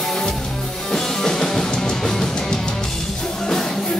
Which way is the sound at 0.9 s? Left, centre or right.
Centre.